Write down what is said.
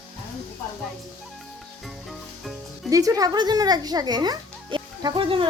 লিচু ঠাকুরের জন্য রাখিস আগে, হ্যাঁ, ঠাকুরের জন্য।